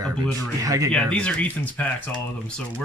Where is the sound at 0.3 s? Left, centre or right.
Centre.